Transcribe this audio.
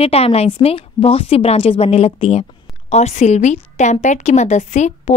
Timelines में बहुत सी branches बनने लगती हैं और सिल्वी टेम्पेट की मदद से।